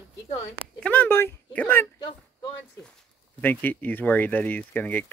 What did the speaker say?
Keep going. Come on, boy. Come on. Go on, see. I think he's worried that he's going to get